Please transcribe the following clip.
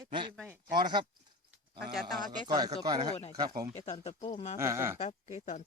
เนี่ย พอนะครับ เขาจะต้องเอาเกสรตัวผู้นะ ครับผม เกสรตัวผู้มาผสมกับเกสร